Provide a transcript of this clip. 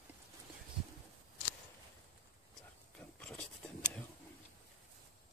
약간 부러지듯 했네요.